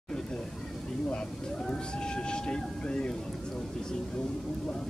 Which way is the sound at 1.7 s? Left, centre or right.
Centre.